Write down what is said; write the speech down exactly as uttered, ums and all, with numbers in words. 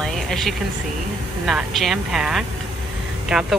As you can see, not jam-packed. Got the